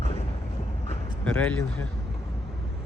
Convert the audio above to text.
Релінги.